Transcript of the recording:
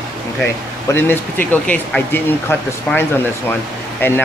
Okay, but in this particular case, I didn't cut the spines on this one, and now.